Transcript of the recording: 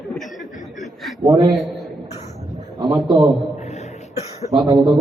পরে আমার তো মাথা মতো।